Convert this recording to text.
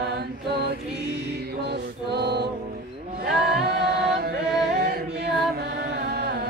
Quanto ti costò l'avermi amato.